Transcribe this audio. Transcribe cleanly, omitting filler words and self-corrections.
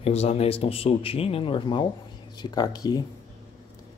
E os anéis estão soltinhos, né? Normal. Ficar aqui.